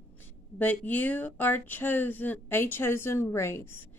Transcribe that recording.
But you are a chosen race,